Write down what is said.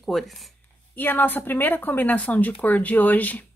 Cores. E a nossa primeira combinação de cor de hoje.